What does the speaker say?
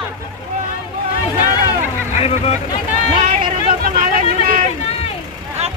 Nay, ano ba pangalan niyo, Nay?